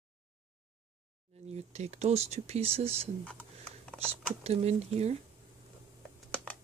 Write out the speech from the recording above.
And you take those two pieces and just put them in here.